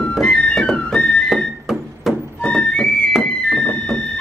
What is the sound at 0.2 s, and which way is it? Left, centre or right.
Music, centre.